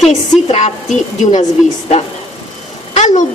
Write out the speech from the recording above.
Che si tratti di una svista.